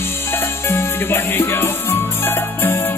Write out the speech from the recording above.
อยู่บ้านเฮแก้ว